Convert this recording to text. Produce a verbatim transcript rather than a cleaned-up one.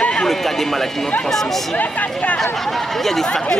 Pour le cas des maladies non transmissibles, il y a des facteurs.